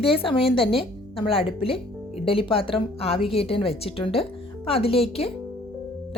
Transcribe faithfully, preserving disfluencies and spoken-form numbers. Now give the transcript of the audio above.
ഇതേ സമയം തന്നെ നമ്മൾ അടുപ്പിൽ ഇഡ്ഡലി പാത്രം ആവി കയറ്റാൻ വെച്ചിട്ടുണ്ട്. അപ്പോൾ അതിലേക്ക്